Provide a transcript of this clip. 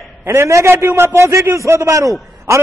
એને નેગેટિવમાં પોઝિટિવ શોધવાનું. અને